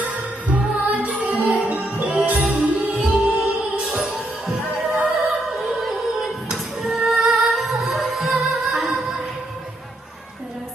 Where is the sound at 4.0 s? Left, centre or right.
Centre.